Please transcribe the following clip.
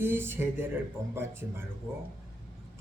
이 세대를 본받지 말고.